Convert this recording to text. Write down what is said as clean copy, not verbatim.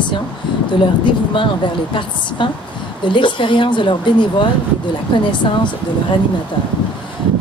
De leur dévouement envers les participants, de l'expérience de leurs bénévoles et de la connaissance de leurs animateurs.